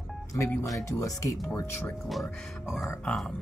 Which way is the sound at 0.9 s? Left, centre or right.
Left.